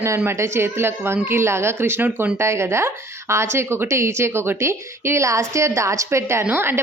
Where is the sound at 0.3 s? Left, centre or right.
Right.